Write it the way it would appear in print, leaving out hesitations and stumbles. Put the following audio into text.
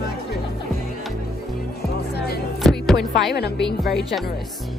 3.5, and I'm being very generous.